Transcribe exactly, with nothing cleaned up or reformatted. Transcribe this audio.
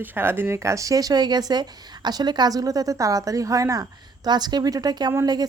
সারাদিনের কাজ শেষ হয়ে গেছে। আসলে কাজগুলো তো এত তাড়াতাড়ি হয় না। তো আজকের ভিডিওটা কেমন লেগেছে?